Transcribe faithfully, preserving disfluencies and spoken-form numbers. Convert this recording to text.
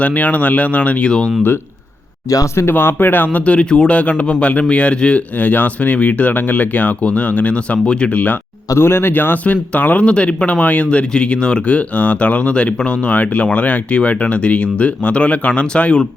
തന്നെയാണ് നല്ലതെന്നാണ് എനിക്ക് തോന്നുന്നത്. ജാസ്മിന്റെ വാപ്പയുടെ അന്നത്തെ ഒരു ചൂടൊക്കെ കണ്ടപ്പം പലരും വിചാരിച്ച് ഏഹ്, ജാസ്മിനെ വീട്ടു തടങ്കലിലൊക്കെ ആക്കുമെന്ന്. അങ്ങനെയൊന്നും സംഭവിച്ചിട്ടില്ല. അതുപോലെ തന്നെ ജാസ്മിൻ തളർന്ന് തരിപ്പണമായി എന്ന് ധരിച്ചിരിക്കുന്നവർക്ക് ആ, തളർന്ന് തരിപ്പണമൊന്നും ആയിട്ടില്ല. വളരെ ആക്റ്റീവായിട്ടാണ് എത്തിയിരിക്കുന്നത്. മാത്രമല്ല കണ്ണൻ സായി.